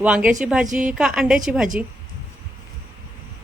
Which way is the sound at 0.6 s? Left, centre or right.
Right.